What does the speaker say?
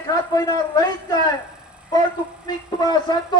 खात महिना रहीत काय, पण मी तुम्हाला सांगतो.